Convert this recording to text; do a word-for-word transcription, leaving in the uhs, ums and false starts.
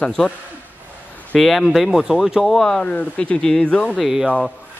Sản xuất. Thì em thấy một số chỗ cái chương trình dinh dưỡng thì.